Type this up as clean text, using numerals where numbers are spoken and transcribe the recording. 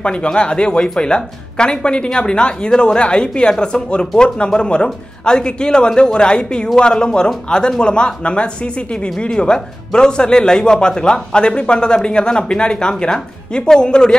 பண்ணிக்கோங்க. அதே வைஃபைல கனெக்ட் பண்ணிட்டீங்க அப்படின்னா இதுல ஒரு ஐபி அட்ரஸும் ஒரு போர்ட் நம்பரும் வரும். அதுக்கு கீழே வந்து ஒரு ஐபி யூஆர்எல்லும் வரும். அதன் மூலமா நம்ம சிசிடிவி வீடியோவை ப்ரௌசர்லேயே லைவா பார்த்துக்கலாம். அதை எப்படி பண்றது அப்படிங்கிறத நான் பின்னாடி காமிக்கிறேன். இப்போ உங்களுடைய